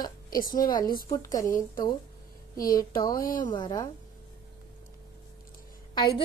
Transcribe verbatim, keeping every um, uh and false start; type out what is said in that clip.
इसमें values put करें तो ये टॉ है हमारा। आइदर।